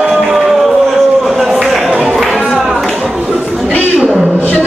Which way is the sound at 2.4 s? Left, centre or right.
Centre.